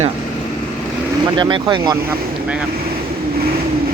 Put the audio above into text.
มันจะไม่ค่อยงอนครับเห็นไหมครับ